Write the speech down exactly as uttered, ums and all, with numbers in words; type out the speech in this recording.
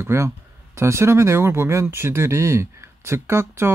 고요. 자, 실험의 내용을 보면 쥐들이 즉각적